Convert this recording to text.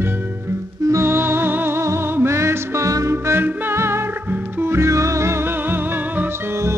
No me espanta el mar furioso.